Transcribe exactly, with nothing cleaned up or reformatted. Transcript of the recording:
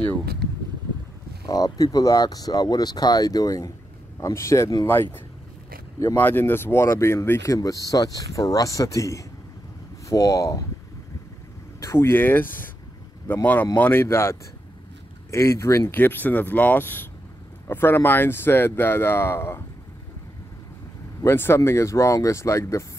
You. Uh, people ask, uh, what is Kai doing? I'm shedding light. You imagine this water being leaking with such ferocity for two years? The amount of money that Adrian Gibson has lost. A friend of mine said that uh, when something is wrong, it's like the